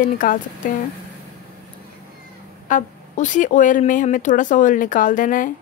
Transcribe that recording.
निकाल सकते हैं। अब उसी ऑयल में हमें थोड़ा सा ऑयल निकाल देना है।